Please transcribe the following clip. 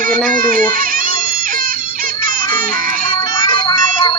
จะนั่งดู